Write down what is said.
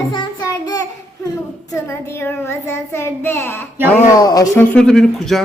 Asansörde unuttun diyorum asansörde. Aa, asansörde beni kucağına.